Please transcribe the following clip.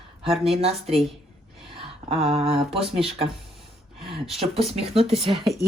Гарний настрій, посмішка, щоб посміхнутися.